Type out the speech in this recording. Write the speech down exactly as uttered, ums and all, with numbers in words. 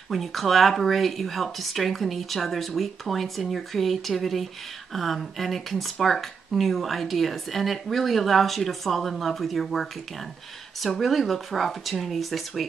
When you collaborate, you help to strengthen each other's weak points in your creativity, um, and it can spark new ideas, and it really allows you to fall in love with your work again. So really look for opportunities this week.